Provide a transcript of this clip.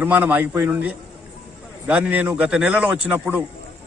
నిర్మాణం ఆగిపోయి ఉంది. దాన్ని నేను గత నెలలో వచ్చినప్పుడు